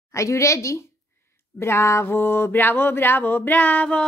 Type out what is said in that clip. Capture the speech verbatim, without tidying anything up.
Are you ready? Bravo, bravo, bravo, bravo.